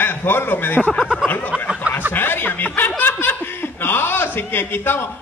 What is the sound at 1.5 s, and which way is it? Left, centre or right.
Snicker, right.